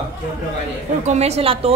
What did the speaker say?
Por comérsela toda.